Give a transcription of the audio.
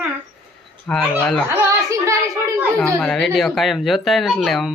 હારું હાલો. હાલો, આ શીંગડાની છોડીને પૂછી અમારા વિડીયો કાયમ જોતા હોય ને એટલે.